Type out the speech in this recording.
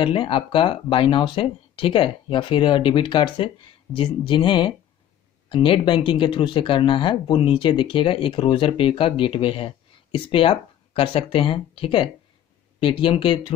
कर लें आपका बाय now से, ठीक है, या फिर डेबिट कार्ड से। जिन्हें नेट बैंकिंग के थ्रू से करना है वो नीचे देखिएगा एक रोजर पे का गेटवे है, इस पे आप कर सकते हैं, ठीक है। पेटीएम के थ्रू।